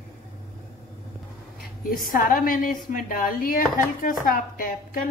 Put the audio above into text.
ये सारा मैंने इसमें डाल लिया। हल्का सा आप टैप कर।